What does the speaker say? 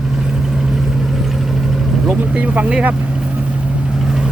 ลมมันตีมาฝั่งนี้ครับ